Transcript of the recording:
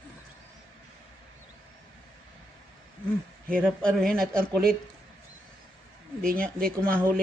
Hirap anuhin at ang kulit. Di ko mahuli.